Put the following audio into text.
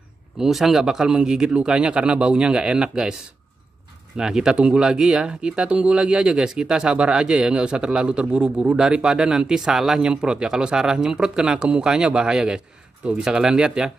Musang nggak bakal menggigit lukanya karena baunya nggak enak guys. Nah, kita tunggu lagi ya, kita tunggu lagi aja guys, kita sabar aja ya, nggak usah terlalu terburu-buru daripada nanti salah nyemprot ya. Kalau salah nyemprot kena ke mukanya bahaya guys. Tuh bisa kalian lihat ya.